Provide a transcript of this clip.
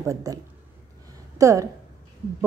बद्दल. तर.